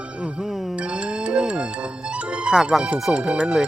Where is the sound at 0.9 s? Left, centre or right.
Centre.